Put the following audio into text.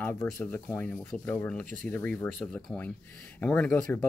Obverse of the coin, and we'll flip it over and let you see the reverse of the coin. And we're going to go through both.